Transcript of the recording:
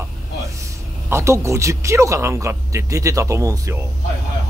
あと50キロかなんかって出てたと思うんですよ。はいはい。